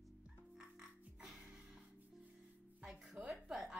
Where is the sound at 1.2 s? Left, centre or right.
Centre.